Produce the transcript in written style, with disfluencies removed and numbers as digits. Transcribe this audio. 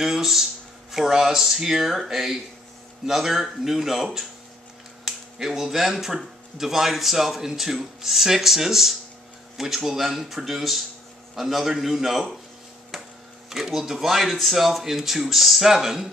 Produce for us here another new note. It will then divide itself into sixes, which will then produce another new note. It will divide itself into 7.